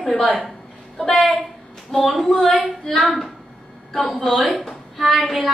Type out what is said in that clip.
17. Câu B, 45 cộng với 25.